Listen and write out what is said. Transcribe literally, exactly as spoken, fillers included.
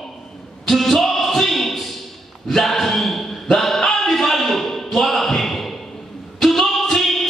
To talk things that, that add value to other people. To talk things.